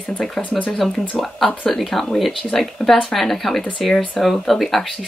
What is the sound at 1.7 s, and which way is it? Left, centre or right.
Speech, centre.